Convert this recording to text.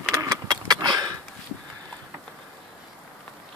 (no speech)